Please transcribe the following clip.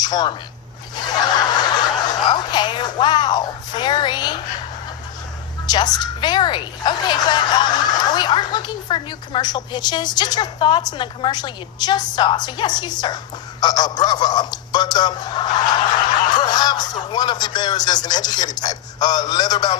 Charming. Okay, wow. Very. Just very. Okay, but we aren't looking for new commercial pitches. Just your thoughts on the commercial you just saw. So, yes, you, sir. Brava, but perhaps one of the bears is an educated type, leather-bound.